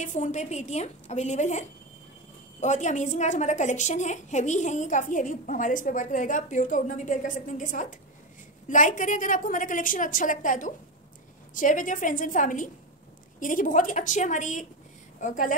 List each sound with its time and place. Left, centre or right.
0.0 s a woman's voice: left